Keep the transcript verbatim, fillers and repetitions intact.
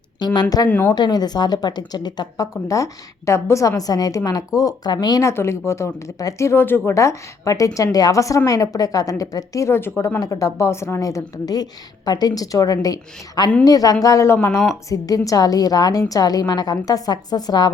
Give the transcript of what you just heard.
ఈ మంత్రాన్ని నూట ఎనిమిది సార్లు పఠించండి. తప్పకుండా డబ్బు సమస్య అనేది మనకు క్రమేణా తొలగిపోతూ ఉంటుంది. ప్రతిరోజు కూడా పఠించండి. అవసరమైనప్పుడే కాదండి, ప్రతిరోజు కూడా మనకు డబ్బు అవసరం అనేది ఉంటుంది. పఠించి చూడండి. అన్ని రంగాలలో మనం సిద్ధించాలి, రాణించాలి, మనకంతా సక్సెస్ రావాలి.